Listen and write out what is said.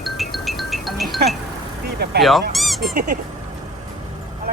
อันนี้ พี่แปลกๆ เดี๋ยว อะไร